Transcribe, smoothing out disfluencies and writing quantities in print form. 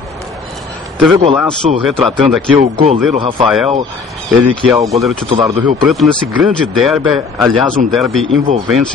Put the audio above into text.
TV Golaço retratando aqui o goleiro Rafael, ele que é o goleiro titular do Rio Preto nesse grande derby, aliás, um derby envolvente.